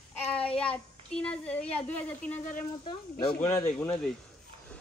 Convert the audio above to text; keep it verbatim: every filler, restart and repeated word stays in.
ইয়া তিন হাজার, ইয়া দুই হাজার তিন হাজারের মতো। দাও গুনা দে, গুনা দে।